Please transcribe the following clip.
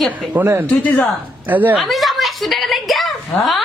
শোনেন। তুই তুই যা। এই যে আমি যাবো 100 টাকা লাগিয়া। হ্যাঁ?